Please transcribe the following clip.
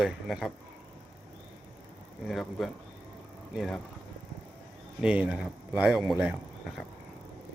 นะครับ นี่นะครับเพื่อนๆนี่นะครับ นี่นะครับไลท์ออกหมดแล้วนะครับ